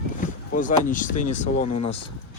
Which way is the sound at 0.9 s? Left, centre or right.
Left.